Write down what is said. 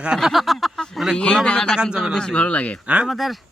মানে খোলা মনে তাকান যাবে না। বেশি ভালো লাগে। হ্যাঁ? তোমাদের।